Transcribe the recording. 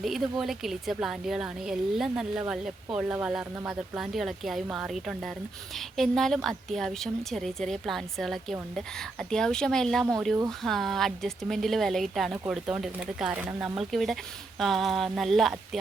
ഇതുപോലെ കിളിച്ച പ്ലാന്റുകളാണ് എല്ലാം നല്ല വലുപ്പമുള്ള വളർന്ന മദർ പ്ലാന്റുകളൊക്കെ ആയി മാറിയിട്ടുണ്ടായിരുന്നു. എന്നാലും അത്യാവശ്യം ചെറിയ ചെറിയ പ്ലാന്റ്സുകളൊക്കെ ഉണ്ട്. അത്യാവശ്യം എല്ലാം ഒരു അഡ്ജസ്റ്റ്മെൻറ്റിൽ വിലയിട്ടാണ് കൊടുത്തുകൊണ്ടിരുന്നത്. കാരണം നമ്മൾക്കിവിടെ നല്ല.